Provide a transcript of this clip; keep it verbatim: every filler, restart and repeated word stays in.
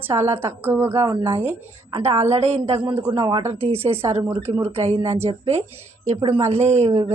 చాలా తక్కువగా ఉన్నాయి. అంటే ఆల్రెడీ ఇంతకు ముందుకున్న వాటర్ తీసేశారు, మురికి మురికి అయిందని చెప్పి. ఇప్పుడు మళ్ళీ.